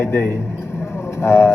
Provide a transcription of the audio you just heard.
Friday.